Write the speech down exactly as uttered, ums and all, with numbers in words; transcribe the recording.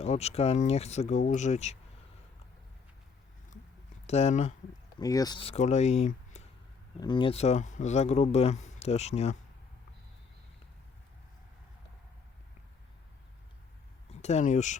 Oczka, nie chcę go użyć. Ten jest z kolei nieco za gruby, też nie. Ten już.